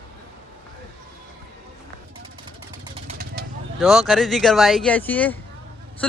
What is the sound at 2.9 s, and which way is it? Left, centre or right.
Vehicle, right.